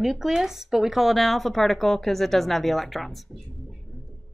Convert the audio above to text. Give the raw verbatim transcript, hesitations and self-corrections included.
Nucleus, but we call it an alpha particle because it doesn't have the electrons.